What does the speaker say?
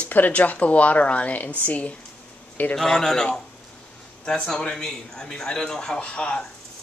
Put a drop of water on it and see it evaporate. No, no, no. That's not what I mean. I mean, I don't know how hot.